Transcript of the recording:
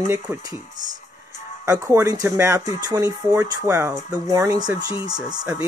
Iniquities. According to Matthew 24:12, the warnings of Jesus of